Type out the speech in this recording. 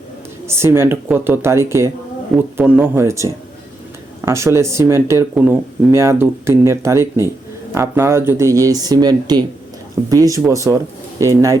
Cement কত তারিখে উৎপন্ন হয়েছে। আসলে সিমেন্টের কোনো মেয়াদ উত্তীর্ণের তারিখ নেই। আপনারা যদি এই সিমেন্টটি 20 বছর এই।